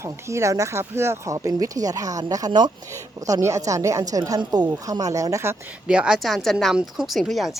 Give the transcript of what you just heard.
ของที่แล้วนะคะ เพื่อขอเป็นวิทยาทานนะคะเนาะ ตอนนี้อาจารย์ได้อัญเชิญท่านปู่เข้ามาแล้วนะคะ เดี๋ยวอาจารย์จะนำทุกสิ่งทุกอย่าง